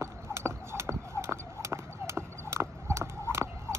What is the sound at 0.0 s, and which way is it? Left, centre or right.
Clip-clop, right.